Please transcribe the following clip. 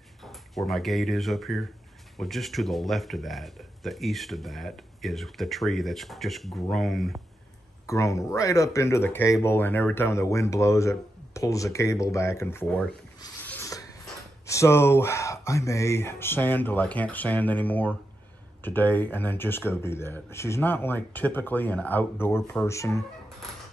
Where my gate is up here, well, just to the left of that, the east of that, is the tree that's just grown right up into the cable, and every time the wind blows, it pulls the cable back and forth. So I may sand till I can't sand anymore today and then just go do that. She's not like typically an outdoor person.